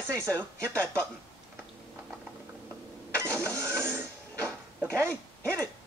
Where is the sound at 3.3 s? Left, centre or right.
Right.